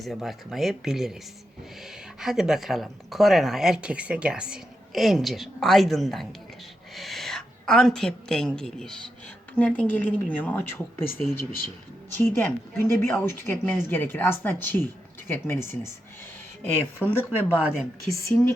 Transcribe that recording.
Bakmayı biliriz. Hadi bakalım, korona erkekse gelsin. Encir Aydın'dan gelir. Antep'ten gelir. Bu nereden geldiğini bilmiyorum ama çok besleyici bir şey. Çiğdem günde bir avuç tüketmeniz gerekir. Aslında çiğ tüketmelisiniz. Fındık ve badem kesinlikle.